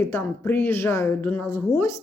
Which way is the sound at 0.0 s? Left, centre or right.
Centre.